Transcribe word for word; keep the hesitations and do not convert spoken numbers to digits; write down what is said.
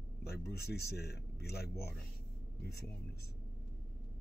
Like Bruce Lee said, be like water, be formless.